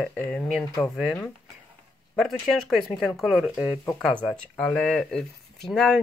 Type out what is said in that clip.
Miętowym. Bardzo ciężko jest mi ten kolor pokazać, ale finalnie.